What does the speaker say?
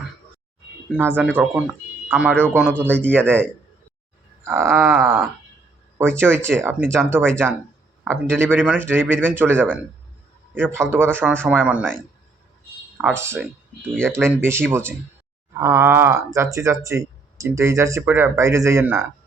না জানি কখন আমারেও গণধোলাই দিয়া দেয়। হয়েছে হয়েছে, আপনি যান তো ভাই যান। আপনি ডেলিভারি মানুষ, ডেলিভারি দেবেন, চলে যাবেন। এসব ফালতু কথা শোনার সময় আমার নাই। আসছে দুই এক লাইন বেশি বোঝে। যাচ্ছি যাচ্ছি, কিন্তু এই জার্সি পরে বাইরে যাইয়েন না।